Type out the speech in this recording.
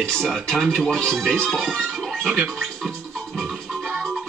It's time to watch some baseball. Okay.